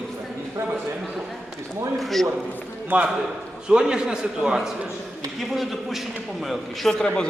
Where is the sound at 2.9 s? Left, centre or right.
Right.